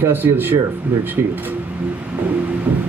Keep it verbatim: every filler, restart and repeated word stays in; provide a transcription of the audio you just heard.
Custody of the sheriff. They're excused.